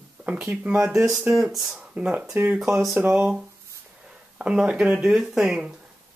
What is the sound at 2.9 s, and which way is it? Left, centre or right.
Speech, right.